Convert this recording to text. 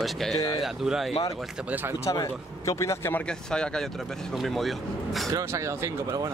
Es que la vida es dura y Marc, te puedes salir muerto. escúchame, ¿Qué opinas que Márquez se haya caído tres veces en un mismo día? Creo que se ha quedado cinco, pero bueno.